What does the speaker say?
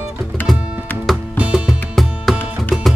(no speech)